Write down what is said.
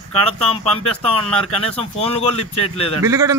కడతాం పంపిస్తాం అన్నారు. కనీసం ఫోన్లు కూడా లిఫ్ట్ చేయట్లేదు. బిల్లు కట్టిన.